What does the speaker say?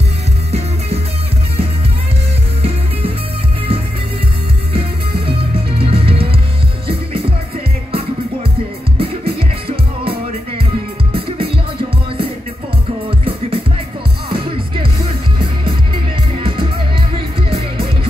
You can be perfect, I could be worth it. We could be extraordinary. This could be all yours, sitting in four chords. Love could be paid for, oh, please get free. Even after everything.